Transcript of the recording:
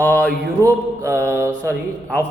Europe, sorry.